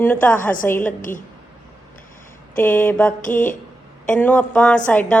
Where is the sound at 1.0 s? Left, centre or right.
Left.